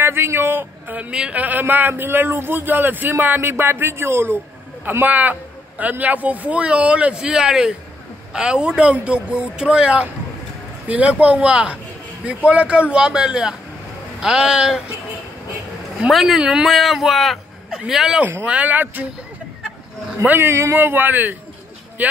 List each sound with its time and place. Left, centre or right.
0.0 s a man's voice: right
5.0 s a man's voice: right
16.1 s speech: centre
18.2 s a man's voice: right
20.2 s a man's voice: right